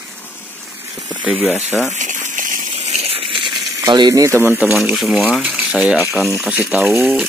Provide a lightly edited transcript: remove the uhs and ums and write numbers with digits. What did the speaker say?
Seperti biasa, kali ini teman-temanku semua, saya akan kasih tahu.